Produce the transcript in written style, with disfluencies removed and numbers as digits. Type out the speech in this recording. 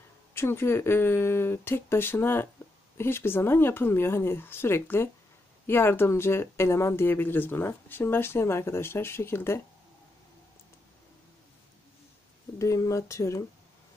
Çünkü tek başına hiçbir zaman yapılmıyor. Hani sürekli yardımcı eleman diyebiliriz buna. Şimdi başlayalım arkadaşlar. Şu şekilde düğümümü atıyorum.